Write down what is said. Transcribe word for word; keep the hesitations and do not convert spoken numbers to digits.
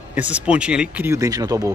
Esses pontinhos ali criam o dente na tua boca.